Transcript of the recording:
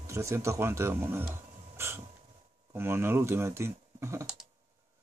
342 monedas. Como en el Ultimate Team.